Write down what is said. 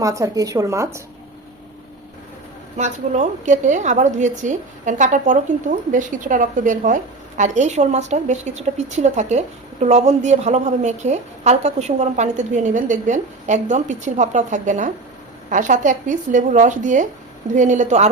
মাছ আর কি, শোল মাছ। মাছগুলো কেটে আবারও ধুয়েছি, কারণ কাটার পরও কিন্তু বেশ কিছুটা রক্ত বের হয়। আর এই শোল মাছটা বেশ কিছুটা পিচ্ছিল থাকে, একটু লবণ দিয়ে ভালোভাবে মেখে হালকা কুসুম গরম পানিতে ধুয়ে নেবেন, দেখবেন একদম পিচ্ছিল ভাবটাও থাকবে না। আর সাথে এক পিস লেবুর রস দিয়ে ধুয়ে নিলে তো আরও।